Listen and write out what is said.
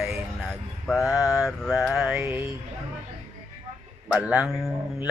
Nagparay palang.